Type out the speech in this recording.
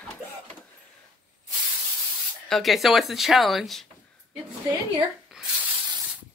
Okay, so what's the challenge? You have to stand here.